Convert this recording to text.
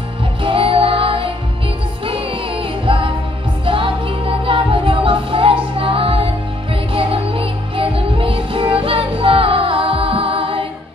I can't lie, it's a sweet life. I'm stuck in the dark, but you're my flashlight. Getting me through the night.